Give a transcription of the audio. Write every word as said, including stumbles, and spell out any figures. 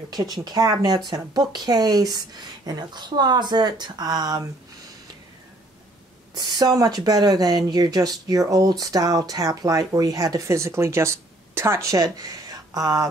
Your kitchen cabinets and a bookcase and a closet. Um, so much better than your just your old style tap light where you had to physically just touch it. Uh,